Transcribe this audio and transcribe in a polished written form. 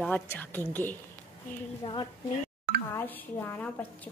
रात जागेंगे। पूरी रात नहीं, आज जाना बच्चों।